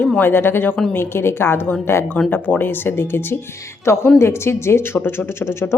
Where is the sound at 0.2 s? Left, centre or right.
Left.